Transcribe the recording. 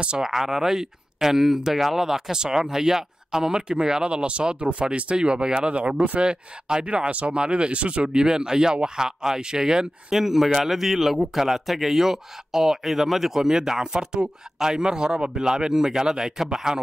Soo cararay dagaalada ka socon haya ama markii magaalada lasoo dul fadhiistay, waa magaalada Cundhufe, ay dhinaca Soomaalida isu soo dhiibeen, ayaa waxa ay sheegeen in magaaladii lagu kala tegayo oo ciidamadii qoomiyadda Canfartu ay mar horeba bilaabeen in magaalada ay ka baxaan.